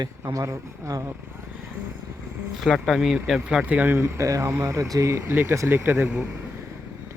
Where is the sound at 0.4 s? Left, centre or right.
Right.